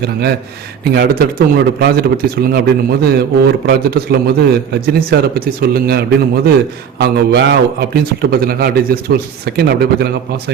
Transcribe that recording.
நீங்கள் அடுத்தடுத்து உங்களோட ப்ராஜெக்ட்டை பற்றி சொல்லுங்கள் அப்படின்னும் போது, ஒவ்வொரு ப்ராஜெக்ட்டும் சொல்லும் போது ரஜினி சாரை பற்றி சொல்லுங்கள் அப்படின்னும் போது அவங்க வாவ் அப்படின்னு சொல்லிட்டு பார்த்தீங்கன்னாக்கா அப்படியே ஜஸ்ட் ஒரு செகண்ட் அப்படியே பார்த்தீங்கன்னாக்கா பாஸ்.